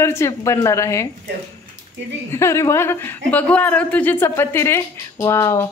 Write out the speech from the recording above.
Chef बनणार आहे. अरे वा, बघू आरव तुझी चपाती रे. वाव.